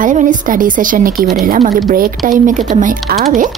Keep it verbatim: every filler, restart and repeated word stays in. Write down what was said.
පළවෙනි study session එක ඉවර වෙලා මගේ බ්‍රේක් ටයිම් එක තමයි ආවේ.